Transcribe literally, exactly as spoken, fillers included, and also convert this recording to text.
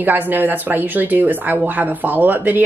You guys know that's what I usually do, is I will have a follow-up video.